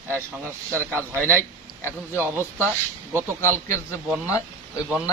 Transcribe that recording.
সংস্কার কাজ হয় নাই। এখন যে অবস্থা, গতকালকের যে বন্যা, ওই বন্যা।